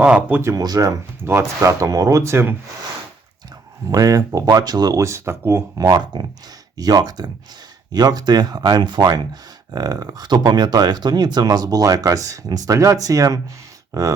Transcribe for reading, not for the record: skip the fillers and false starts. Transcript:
А потім уже в 25-му році ми побачили ось таку марку. Яхти. Яхти I'm Fine. Хто пам'ятає, хто ні, це в нас була якась інсталяція.